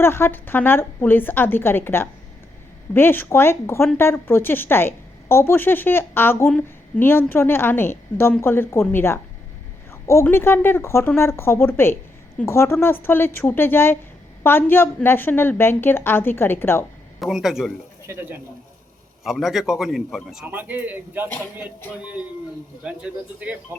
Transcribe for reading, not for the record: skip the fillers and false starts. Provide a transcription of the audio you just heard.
মগরাহাট থানার পুলিশ আধিকারিকরা। বেশ কয়েক ঘন্টার প্রচেষ্টায় অবশেষে আগুন নিয়ন্ত্রণে আনে দমকলের কর্মীরা। অগ্নিকাণ্ডের ঘটনার খবর পেয়ে ঘটনাস্থলে ছুটে যায় পাঞ্জাব ন্যাশনাল ব্যাংকের আধিকারিকরাও। আগুনটা জ্বললো? সেটা জানি না। আপনাকে কখন ইনফরমেশন? আমাকে জাস্ট আমি একটু ব্রাঞ্চের ভেতর থেকে।